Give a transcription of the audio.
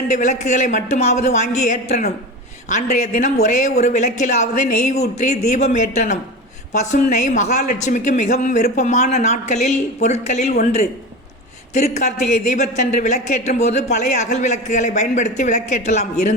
2 விளக்குகளை மட்டுமாவது வாங்கி ஏற்றணும். அன்றைய தினம் ஒரே ஒரு விளக்கிலாவது நெய் ஊற்றி தீபம் ஏற்றணும். பசும் நெய் மகாலட்சுமிக்கு மிகவும் விருப்பமான நாட்களில் பொருட்களில் ஒன்று. திருக்கார்த்திகை தீபத்தன்று விளக்கேற்றும் போது பழைய அகல் விளக்குகளை பயன்படுத்தி விளக்கேற்றலாம்.